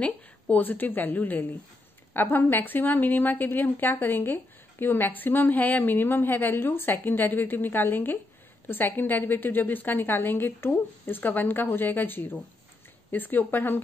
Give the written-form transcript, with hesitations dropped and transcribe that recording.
Positive value ले ली। अब हम मैक्सिमा मिनिमा के लिए हम क्या करेंगे कि वो मैक्सिमम है या मिनिमम है value, second derivative निकालेंगे। तो सेकंड डेरिवेटिव जब इसका निकालेंगे 2, इसका 1 का हो जाएगा 0। इसके ऊपर हम